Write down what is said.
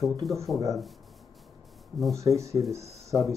Tudo afogado. Não sei se eles sabem.